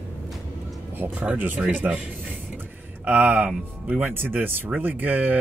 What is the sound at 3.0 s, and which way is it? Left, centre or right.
Speech, right.